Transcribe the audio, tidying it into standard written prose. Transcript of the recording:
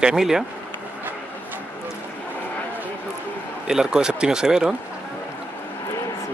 Emilia, el arco de Septimio Severo.